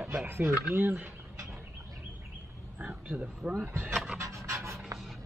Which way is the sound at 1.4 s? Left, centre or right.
Right.